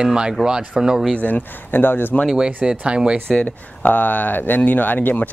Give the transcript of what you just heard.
In my garage for no reason, and that was just money wasted, time wasted, and I didn't get much.